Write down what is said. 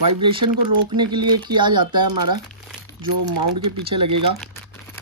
Vibration को रोकने के लिए किया जाता है हमारा, जो माउंट के पीछे लगेगा।